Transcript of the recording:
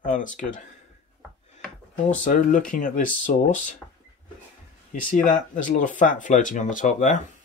Oh, that's good. Also, looking at this sauce, you see that there's a lot of fat floating on the top there.